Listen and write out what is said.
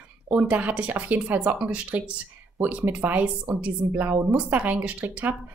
Und da hatte ich auf jeden Fall Socken gestrickt, wo ich mit Weiß und diesem blauen Muster reingestrickt habe.